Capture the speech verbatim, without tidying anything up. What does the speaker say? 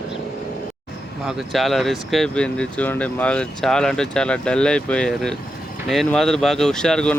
మాకు చాలా రిస్క్ అయిపోయింది చూడండి. మాకు చాలా అంటే చాలా డల్ అయిపోయారు. నేను మాత్రం బాగా హుషారుగా.